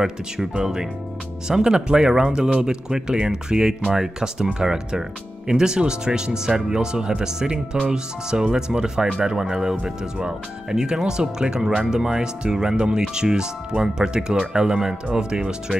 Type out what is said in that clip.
That you're building. So I'm gonna play around a little bit quickly and create my custom character. In this illustration set, we also have a sitting pose, so let's modify that one a little bit as well. And you can also click on randomize to randomly choose one particular element of the illustration.